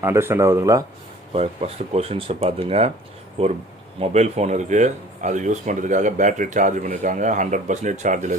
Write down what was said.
Understand ஆகுதுங்களா? இப்போ first கொஷின்ஸை பார்த்துங்க. ஒரு மொபைல் ஃபோன் இருக்குது, அது யூஸ் பண்ணுறதுக்காக பேட்டரி சார்ஜ் பண்ணியிருக்காங்க. 100% சார்ஜில்.